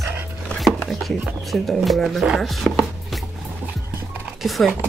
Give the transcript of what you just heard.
Aqui, vocês dão uma olhada na caixa. O que foi?